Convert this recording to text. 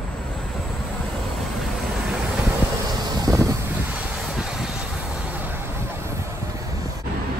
(no speech)